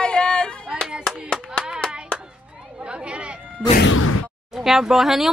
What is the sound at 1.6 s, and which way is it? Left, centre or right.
Hands, left.